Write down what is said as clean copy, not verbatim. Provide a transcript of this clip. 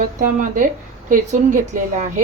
त्यामध्ये ठेचून घेतलेला आहे.